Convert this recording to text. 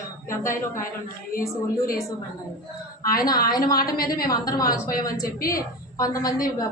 పెద్ద ఆయన ఒక ఆయన ఉన్నాడు, ఒల్లూరు యేసు బండి ఆయన మాట మీద మేము అందరం ఆగిపోయామని చెప్పి కొంతమంది.